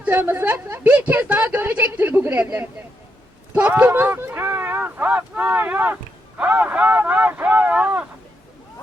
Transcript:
Yaptığımızı bir kez daha görecektir bu grevle. Toplumun Haklıyız, haklıyız, kazanacağız.